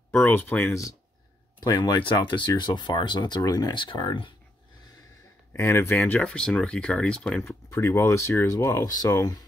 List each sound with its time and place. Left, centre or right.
0.2 s speech: left
1.6 s speech: left
3.4 s speech: left
3.7 s speech: left
5.5 s speech: left
6.2 s speech: centre
7.8 s speech: left